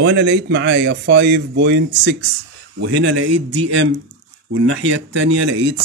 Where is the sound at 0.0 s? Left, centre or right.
Right.